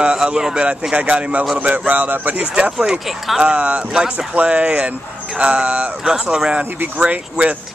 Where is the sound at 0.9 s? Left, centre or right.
Right.